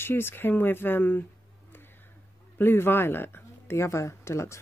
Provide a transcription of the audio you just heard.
Shoes came with Blue Violet, the other deluxe.